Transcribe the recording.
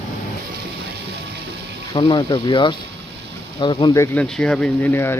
সম্মানিত ভিউয়ার্স, এতক্ষণ দেখলেন শিহাব ইঞ্জিনিয়ার।